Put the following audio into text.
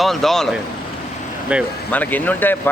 దోమలు లేవు. మనకి ఎన్ని ఉంటాయి?